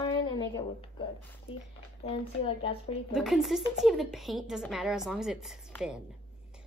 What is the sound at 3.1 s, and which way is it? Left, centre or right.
A woman's voice, centre.